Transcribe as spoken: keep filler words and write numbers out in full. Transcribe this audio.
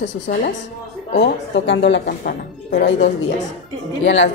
De sus salas o tocando la campana, pero hay dos vías. Y en las